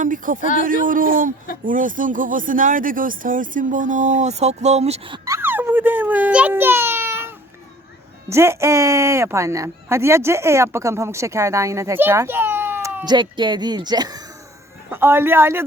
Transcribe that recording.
Bir kafa görüyorum. Uras'ın kafası nerede göstersin bana. Saklanmış. Aa, bu demiş. C E yap annem. Hadi ya C E yap bakalım pamuk şekerden yine tekrar. C G değil C. Ali Ali.